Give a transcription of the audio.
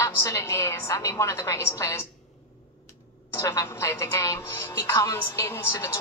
Absolutely is. I mean, one of the greatest players to have ever played the game. He comes into the